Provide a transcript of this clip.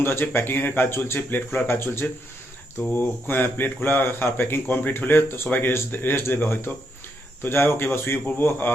আছে, প্যাকিংয়ের কাজ চলছে, প্লেট খোলার কাজ চলছে। তো প্লেট খোলা আর প্যাকিং কমপ্লিট হলে তো সবাইকে রেস্ট দেবে হয়তো। তো যাই হোক, এবার শুয়ে পড়বো।